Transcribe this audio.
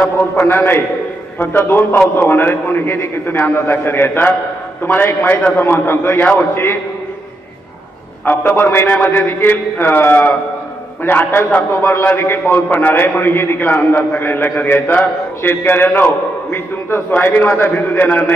पाऊस पडणार नाही, फक्त 2 पाऊस होणार आहेत, म्हणून हे देखील तुम्ही अंदाज लक्षात घ्यायचा. तुम्हाला एक माहीत असं म्हणून सांगतो, या वर्षी ऑक्टोबर महिन्यामध्ये देखील म्हणजे 28 ऑक्टोबरला देखील पाऊस पडणार आहे, म्हणून हे देखील अंदाज सगळ्यांनी लक्षात घ्यायचा. शेतकऱ्यांनो, मी तुमचं सोयाबीन मात्र भिजू देणार नाही.